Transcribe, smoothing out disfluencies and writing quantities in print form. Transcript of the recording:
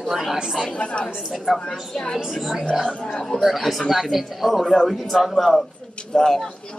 Lactate, the crawfish. Okay, so we can. Oh yeah, we can talk about that.